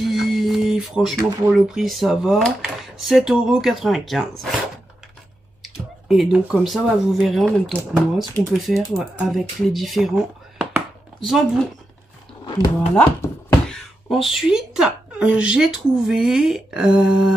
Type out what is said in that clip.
Franchement, pour le prix, ça va. 7,95 €. Et donc comme ça, bah, vous verrez en même temps que moi ce qu'on peut faire avec les différents embouts. Voilà. Ensuite, j'ai trouvé